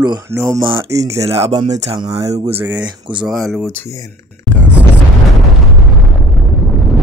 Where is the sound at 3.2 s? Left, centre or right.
Centre.